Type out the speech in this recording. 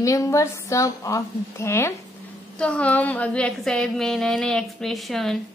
Remember some of them. तो हम अगले एक्सरसाइज में नए नए एक्सप्रेशन।